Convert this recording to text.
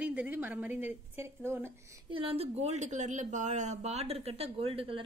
தெரியுது, மரம் மாதிரியும் தெரியுது. சரி, ஏதோ ஒன்று. இதில் வந்து கோல்டு கலரில் பார்டர் கட்ட கோல்டு கலர்.